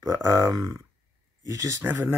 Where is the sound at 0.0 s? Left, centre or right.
Right.